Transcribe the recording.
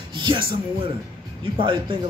Yes, I'm a winner. You probably thinking